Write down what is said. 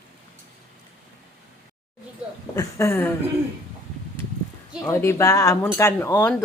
O, di ba? Amon kan-on.